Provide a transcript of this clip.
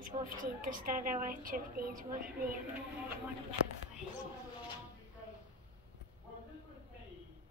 It's 15 to start our activities. Working.